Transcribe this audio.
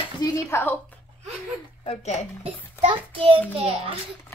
Do you need help? Okay. It's stuck in there.